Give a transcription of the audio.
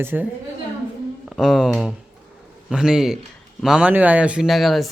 ও মানে মামানি আয়া শুনা গেল।